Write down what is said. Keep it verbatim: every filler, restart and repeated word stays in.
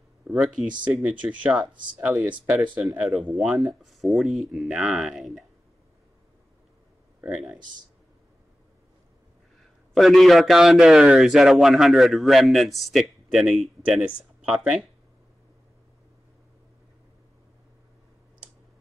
Rookie signature shots, Elias Pettersson out of one forty-nine. Very nice. For the New York Islanders at a one hundred, Remnant Stick, Denny, Denis Potvin.